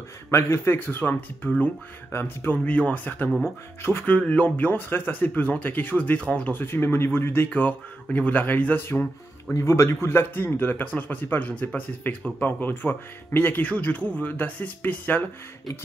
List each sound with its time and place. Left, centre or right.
0.3 s speech: left
3.3 s speech: centre
3.8 s speech: left
6.6 s speech: left
9.5 s speech: left